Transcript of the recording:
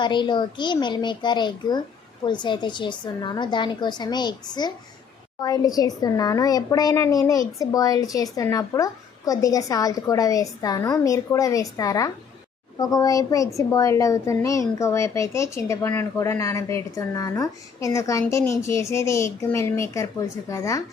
కర్రీలోకి meal maker egg పులుసు అయితే చేస్తున్నాను. దానికోసమే ఎగ్స్ బాయిల్ చేస్తున్నాను. ఎప్పుడైనా నేను ఎగ్స్ బాయిల్ చేస్తున్నప్పుడు కొద్దిగా సాల్ట్ కూడా వేస్తాను. మీరు కూడా వేస్తారా? ఒకవైపు ఎగ్స్ బాయిల్ అవుతున్నాయి, ఇంకోవైపు అయితే చింతపండును కూడా నానబెడుతున్నాను. ఎందుకంటే నేను చేసేది ఎగ్ మెల్మేకర్ పులుసు కదా.